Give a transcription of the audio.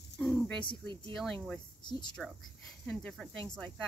Basically dealing with heat stroke and different things like that.